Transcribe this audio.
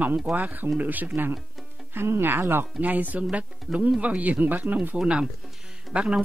Mỏng quá không đủ sức nặng, hắn ngã lọt ngay xuống đất, đúng vào giường bác nông phu nằm. Bác nông.